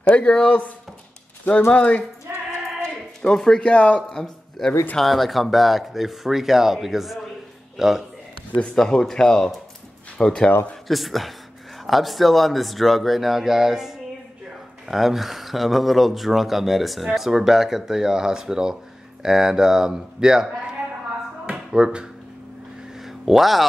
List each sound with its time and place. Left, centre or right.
0.1 s speech: left
3.2 s speech: centre
3.5 s speech: left
4.1 s a man's voice: centre
4.9 s a man's voice: centre
8.7 s speech: centre
10.9 s speech: centre
21.5 s music: centre
22.9 s a sound: centre